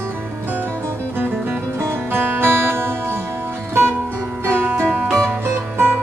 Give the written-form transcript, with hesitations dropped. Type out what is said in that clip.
(no speech)